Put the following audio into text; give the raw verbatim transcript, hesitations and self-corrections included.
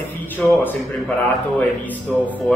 Pastificio ho sempre imparato e visto.